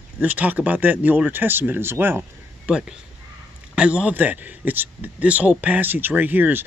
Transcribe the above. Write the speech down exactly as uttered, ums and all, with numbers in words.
There's talk about that in the Older Testament as well. But I love that. It's this whole passage right here is